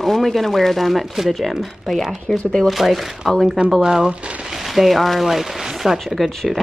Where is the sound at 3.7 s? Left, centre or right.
Centre.